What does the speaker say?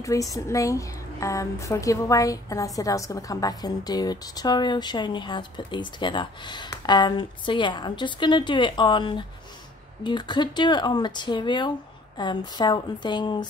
Recently for a giveaway, and I said I was going to come back and do a tutorial showing you how to put these together. So yeah, I'm just going to do it on, you could do it on material, felt and things.